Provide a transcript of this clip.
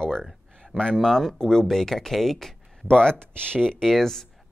My mom will bake a cake, but she is